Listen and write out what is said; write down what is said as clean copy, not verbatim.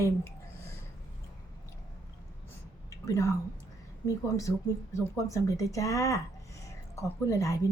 พี่น้อง มีความสุข มีประสบความสำเร็จเด้อจ้า ขอบคุณหลายๆ พี่